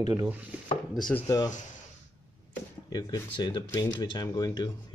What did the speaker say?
To do. This is the, you could say, the paint which I'm going to